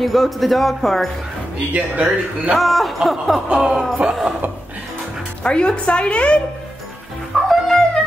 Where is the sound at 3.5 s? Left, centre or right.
Centre.